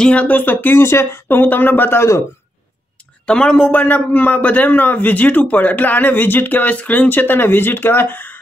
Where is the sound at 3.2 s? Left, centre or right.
Centre.